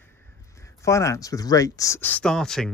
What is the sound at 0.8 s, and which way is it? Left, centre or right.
Speech, centre.